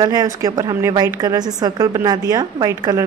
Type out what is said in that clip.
है उसके ऊपर हमने वाइट कलर से सर्कल बना दिया, वाइट कलर।